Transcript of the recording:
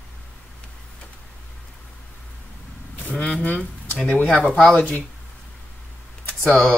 And then we have apology. So